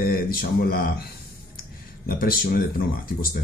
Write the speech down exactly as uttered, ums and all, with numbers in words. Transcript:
Diciamo la, la pressione del pneumatico stesso.